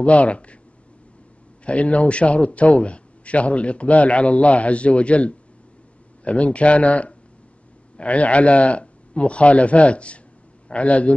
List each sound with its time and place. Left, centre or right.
0.0 s a man's voice: left
1.7 s a man's voice: left